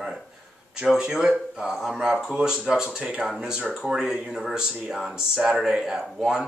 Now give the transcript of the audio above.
All right. Joe Hewitt, I'm Rob Kulish. The Ducks will take on Misericordia University on Saturday at 1.